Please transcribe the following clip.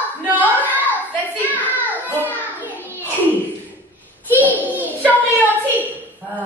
Nose. Let's see. Teeth. Teeth. Show me your teeth.